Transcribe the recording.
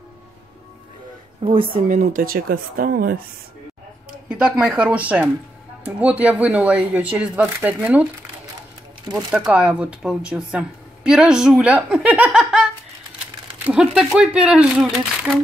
8 минуточек осталось. Итак, мои хорошие, вот я вынула ее через 25 минут. Вот такая вот получился пирожуля. Вот такой пирожулечка.